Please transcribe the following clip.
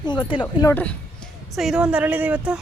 ನಿಮ್ಗೆ ಗೊತ್ತಿಲ್ಲ. ಇಲ್ಲಿ ನೋಡ್ರಿ. ಸೊ ಇದು ಒಂದು ಅರಳಿದೆ ಇವತ್ತು.